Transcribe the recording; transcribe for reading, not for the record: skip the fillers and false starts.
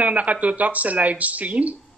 Ng nakatutok sa live stream.